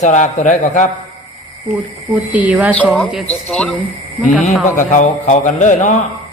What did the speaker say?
สลากตัวใดก็ครับ ปูตีว่า270มันก็ มันก็เข้ากันเลยเนาะ